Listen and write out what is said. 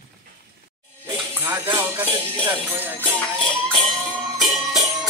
না যা, ওর কাছে দিকে যা।